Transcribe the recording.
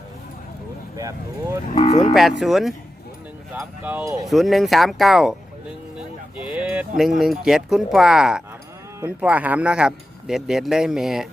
080 080 0139 0139 117 117คุณพ่อ คุณพ่อหามนะครับ เด็ดเด็ดๆเลยแม่